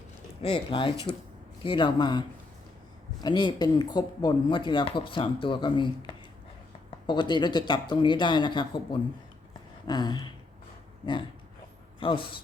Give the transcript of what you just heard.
เลขหลายชุดที่เรามา อันนี้เป็นครบบนงวดที่แล้วครบสามตัวก็มี ปกติเราจะจับตรงนี้ได้นะคะ ครบบน เนี่ย เข้า